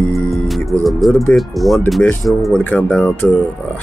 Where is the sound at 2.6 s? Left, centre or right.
Left.